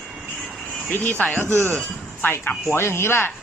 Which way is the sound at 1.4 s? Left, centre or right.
Right.